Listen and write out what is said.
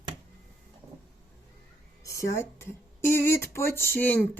Сядьте і відпочиньте.